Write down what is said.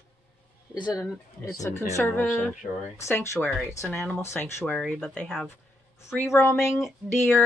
Is it it's a conservative sanctuary. It's an animal sanctuary, but they have free roaming deer.